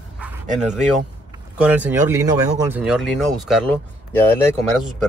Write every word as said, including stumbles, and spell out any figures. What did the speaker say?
En el río. Con el señor Lino, vengo con el señor Lino a buscarlo y a darle de comer a sus perros.